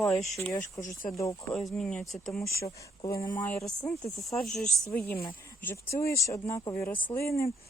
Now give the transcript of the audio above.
Що я ж кажу, садок змінюється, тому що коли немає рослин, ти засаджуєш своїми, живцюєш однакові рослини.